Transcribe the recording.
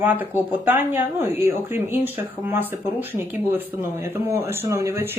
Клопотання, ну і окрім інших маси порушень, які були встановлені. Тому, шановні, ви